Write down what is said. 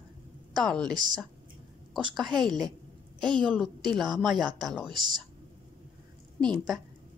Tallissa, koska heille ei ollut tilaa majataloissa. Niinpä.